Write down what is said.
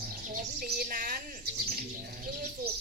ผลดีนั้น คือสุข